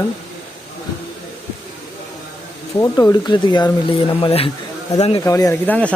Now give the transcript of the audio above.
Photo எடுக்கிறதுக்கு யாரும் இல்லையே நம்மளை, அதாங்க கவலையாக இருக்குது. இதாங்க.